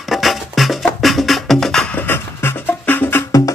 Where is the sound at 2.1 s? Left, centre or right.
Left.